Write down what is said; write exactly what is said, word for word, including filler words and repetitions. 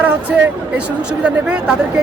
হচ্ছে এই সুযোগ সুবিধা নেবে তাদেরকে।